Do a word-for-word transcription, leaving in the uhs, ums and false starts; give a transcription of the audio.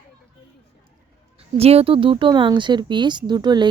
যেহেতু দুটো মাংসের পিস, দুটো লেগ।